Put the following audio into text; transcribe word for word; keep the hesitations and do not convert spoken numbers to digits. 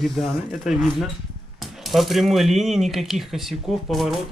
Реданы, это видно. По прямой линии никаких косяков, поворотов.